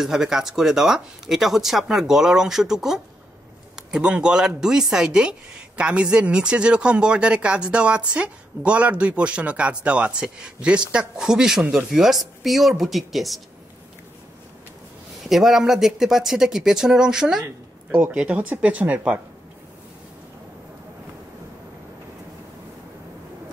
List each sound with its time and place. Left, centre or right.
0.0 s speech: centre
15.2 s speech: centre